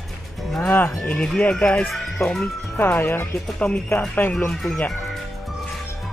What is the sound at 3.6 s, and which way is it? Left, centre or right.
Speech, centre.